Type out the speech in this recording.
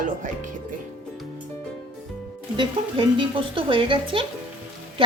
হয় খেতে। দেখুন ভেন্ডি পোস্ত হয়ে গেছে।